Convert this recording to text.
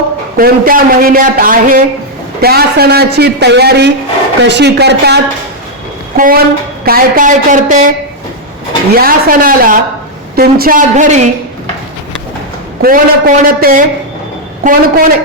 कोणत्या महिन्यात आहे, त्या सणाची तयारी कशी करतात, कोण काय काय करते, या सणाला तुमच्या घरी कोण कोणते कोण कोण.